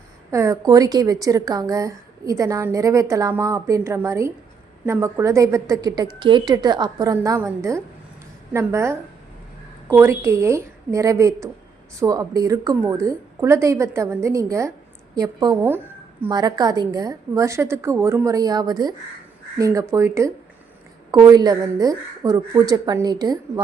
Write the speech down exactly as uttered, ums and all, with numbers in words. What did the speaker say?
கோரிக்கை வச்சுருக்காங்க, இதை நான் நிறைவேற்றலாமா அப்படின்ற மாதிரி நம்ம குலதெய்வத்துக்கிட்ட கேட்டுட்டு அப்புறம்தான் வந்து நம்ம கோரிக்கையை நிறைவேற்றும். ஸோ அப்படி இருக்கும்போது குலதெய்வத்தை வந்து நீங்கள் எப்போவும் மறக்காதீங்க. வருஷத்துக்கு ஒரு முறையாவது நீங்கள் போயிட்டு கோயிலில் வந்து ஒரு பூஜை பண்ணிவிட்டு.